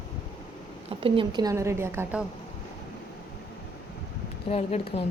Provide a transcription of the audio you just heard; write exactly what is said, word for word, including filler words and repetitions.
അപ്പം ഇനി നമുക്ക് ഞാൻ റെഡിയാക്കാം കേട്ടോ. ഒരാൾക്ക് എടുക്കണം.